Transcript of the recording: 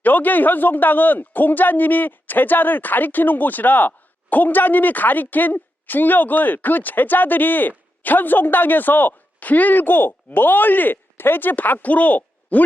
여기에 현송당은 공자님이 제자를 가리키는 곳이라 공자님이 가리킨 주역을 그 제자들이 현송당에서 길고 멀리 대지 밖으로.